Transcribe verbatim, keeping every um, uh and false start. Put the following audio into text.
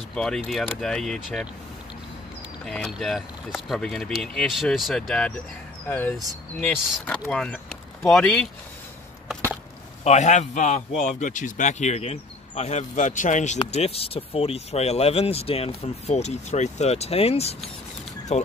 Body the other day, YouTube, and uh, this is probably going to be an issue. So Dad has this one body. I have, uh, well, I've got yous back here again. I have uh, changed the diffs to forty-three elevens down from forty-three thirteens. Thought